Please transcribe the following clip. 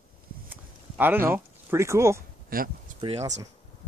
I don't know. Pretty cool. Yeah, it's pretty awesome.